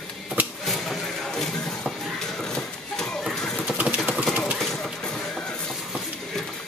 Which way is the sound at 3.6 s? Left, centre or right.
Centre.